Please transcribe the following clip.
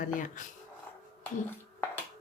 เนี่ย